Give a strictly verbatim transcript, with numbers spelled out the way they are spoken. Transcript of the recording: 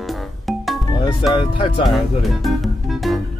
我实在太窄了，这里。